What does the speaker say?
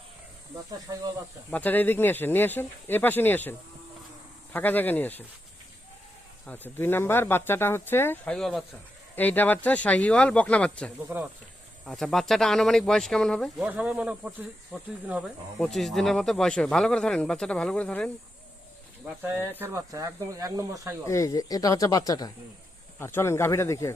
বাচ্চা সাইওয়াল বাচ্চা। বাচ্চাটা এদিক নিয়ে আসেন, নিয়ে আসেন, এ পাশে নিয়ে আসেন, ফাঁকা জায়গা নিয়ে আসেন। আচ্ছা, 2 নাম্বার বাচ্চাটা হচ্ছে সাইওয়াল বাচ্চা। এইটা বাচ্চা শাহিওয়াল বকনা বাচ্চা। বকনা বাচ্চা। আচ্ছা, বাচ্চাটা আনুমানিক বয়স কেমন হবে? বয়স হবে মনে হয় 25 দিন হবে। 25 দিনের মতো বয়স হবে। ভালো করে ধরেন বাচ্চাটা, ভালো করে ধরেন। বাচ্চা একের বাচ্চা, একদম এক নম্বর সাইওয়াল। এই যে এটা হচ্ছে বাচ্চাটা। আর চলেন গাভীটা দেখি।